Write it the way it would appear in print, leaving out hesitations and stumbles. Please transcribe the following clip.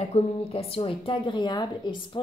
La communication est agréable et spontanée.